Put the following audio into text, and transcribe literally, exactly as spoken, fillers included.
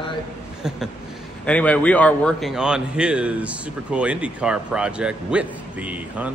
Anyway, we are working on his super cool IndyCar project with the Honda.